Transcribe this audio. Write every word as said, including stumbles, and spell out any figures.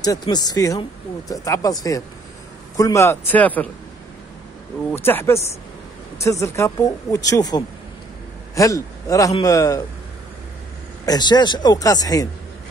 تمس فيهم وتعبز فيهم. كل ما تسافر وتحبس تهز ال capot وتشوفهم هل راهم هشاش أو قاصحين.